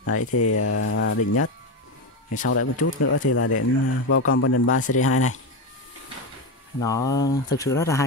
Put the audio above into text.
Đấy thì đỉnh nhất. Thì sau đấy một chút nữa thì là đến Volcom Component 3 Series 2 này. Nó thực sự rất là hay.